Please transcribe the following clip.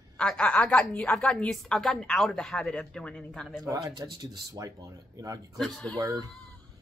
I've gotten out of the habit of doing any kind of emoji. Well, I just do the swipe on it. You know, I get close to the word.